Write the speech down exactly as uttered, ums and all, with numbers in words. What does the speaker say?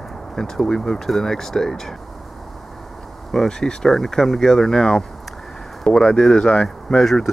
until we move to the next stage. Well, she's starting to come together now. What I did is I measured the